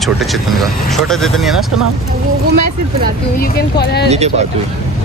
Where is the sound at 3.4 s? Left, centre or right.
Left.